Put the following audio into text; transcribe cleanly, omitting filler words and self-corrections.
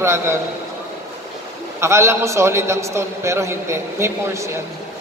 Brother. Akala mo solid ang stone, pero hindi. May pores yan.